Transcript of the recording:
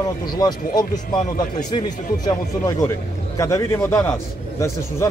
Tužilaštvu, Ombudsmanu, dakle svim institucijama u Crnoj Gori. Kada vidimo danas da se Suzana